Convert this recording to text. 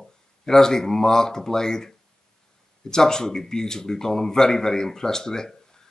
It hasn't even marked the blade. It's absolutely beautifully done. I'm very, very impressed with it.